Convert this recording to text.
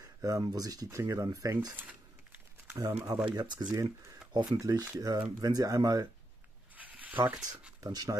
wo sich die Klinge dann fängt. Aber ihr habt es gesehen, hoffentlich, wenn sie einmal packt, dann schneidet.